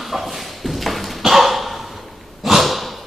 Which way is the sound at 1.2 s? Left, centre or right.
Centre.